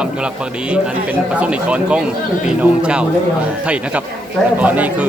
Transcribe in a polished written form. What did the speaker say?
ความจงรักภักดีอันเป็นประสงค์นิกรของพี่น้องชาวไทยนะครับแล้วก็นี่คือ